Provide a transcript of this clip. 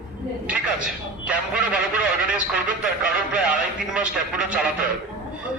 ঠিক আছে, ক্যাম্পগুলো ভালো করে অর্গানাইজ করবেন, তার কারণ প্রায় 2.5-3 মাস ক্যাম্পগুলো চালাতে হবে।